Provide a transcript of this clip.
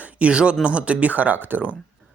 І жодного тобі характеру.